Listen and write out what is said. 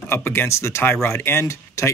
up against the tie rod end.